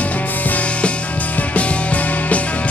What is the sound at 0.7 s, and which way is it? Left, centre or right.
Music, left.